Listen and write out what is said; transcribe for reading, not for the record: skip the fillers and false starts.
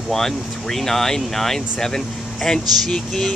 13997 and Cheeky.